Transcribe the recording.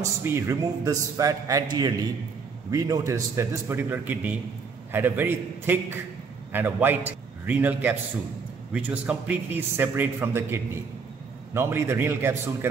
Once we removed this fat anteriorly, we noticed that this particular kidney had a very thick and a white renal capsule, which was completely separate from the kidney. Normally, the renal capsule can